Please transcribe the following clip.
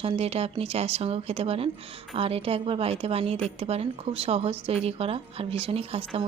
এটা আপনি চায়ের সঙ্গেও খেতে পারেন। আর এটা একবার বাড়িতে বানিয়ে দেখতে পারেন, খুব সহজ তৈরি করা আর ভীষণই খাস্তা।